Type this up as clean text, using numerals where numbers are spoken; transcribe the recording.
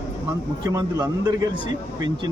ముఖ్యమంత్రులు అందరూ కలిసి పెంచిన.